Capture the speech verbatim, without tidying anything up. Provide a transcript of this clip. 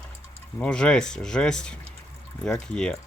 Ну, жесть, жесть, як є.